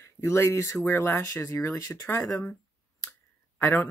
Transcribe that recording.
You ladies who wear lashes, you really should try them. I don't